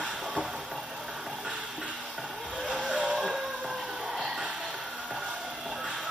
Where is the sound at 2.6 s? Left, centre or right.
Right.